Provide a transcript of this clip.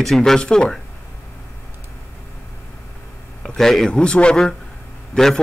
18 verse 4. Okay, and whosoever therefore